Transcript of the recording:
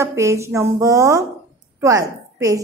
Page number 12. Page.